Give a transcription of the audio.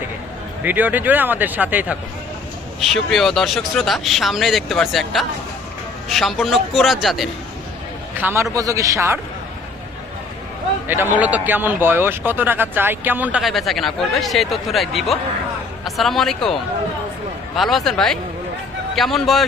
থেকে। ভিডিওটি জুড়ে আমাদের সাথেই থাকুন। সুপ্রিয় দর্শক শ্রোতা, সামনেই দেখতে পাচ্ছি একটা সম্পূর্ণ কোরাত জাতের খামার উপযোগী সার। এটা মূলত কেমন বয়স, কত টাকা চাই, কেমন টাকায় বেচা কেনা করবে সেই তথ্যটাই দিব। আসসালামু আলাইকুম, ভালো আছেন ভাই? কেমন বয়স?